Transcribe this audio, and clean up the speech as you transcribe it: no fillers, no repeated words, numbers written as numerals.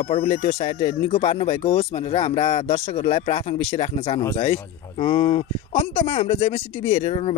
प्रभुले त्यो सायद निको पार्नु भएको होस् भनेर हाम्रा दर्शकहरूलाई प्रार्थनाको विषय राख्न चाहनुहुन्छ है। अन्तमा हाम्रो जयमसी टिभी हेरिरहनु।